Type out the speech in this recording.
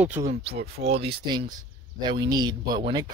To him for all these things that we need. But when it